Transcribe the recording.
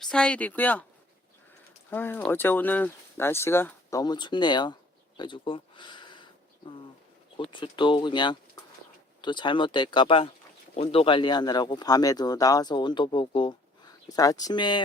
14일이고요. 어제 오늘 날씨가 너무 춥네요. 그래가지고 고추 또 그냥 또 잘못될까봐 온도 관리하느라고 밤에도 나와서 온도 보고, 그래서 아침에.